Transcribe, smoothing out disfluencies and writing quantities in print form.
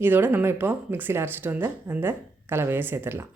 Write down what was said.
இதோடு நம்ம இப்போது மிக்சியில் அரைச்சிட்டு வந்த அந்த கலவையை சேர்த்துடலாம்.